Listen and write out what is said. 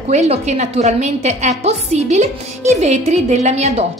Quello che naturalmente è possibile, i vetri della mia doccia.